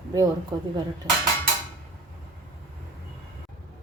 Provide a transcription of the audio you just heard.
அப்படியே ஒரு கொதி வரட்டும்.